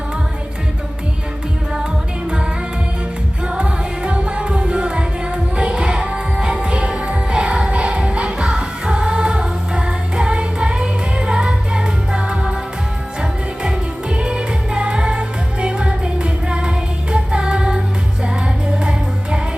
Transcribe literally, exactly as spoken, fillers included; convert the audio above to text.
ขอให้ที่ตรงนี้ยังมีเราได้ไหม ขอให้เรามาร่วมดูแลกันและกัน ขอฝากได้ไหมให้รักกันต่อ จับมือกันอย่างนี้นานๆไม่ว่าเป็นอย่างไรก็ตาม จะดูแลห่วงใย